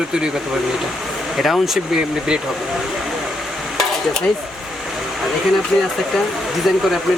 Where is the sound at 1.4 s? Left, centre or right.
Centre.